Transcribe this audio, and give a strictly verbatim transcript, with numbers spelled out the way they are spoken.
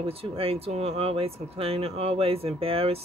What you ain't doing, always complaining, always embarrassed.